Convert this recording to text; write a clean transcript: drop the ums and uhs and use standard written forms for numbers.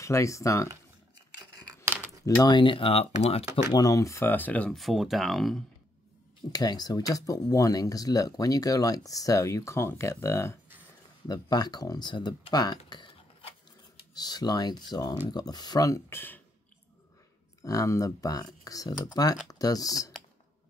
Place that, line it up. I might have to put one on first so it doesn't fall down. Okay, so we just put one in because look, when you go like so, you can't get the back on. So the back slides on. We've got the front and the back. So the back does